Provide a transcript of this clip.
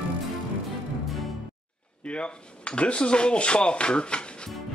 Yeah, this is a little softer.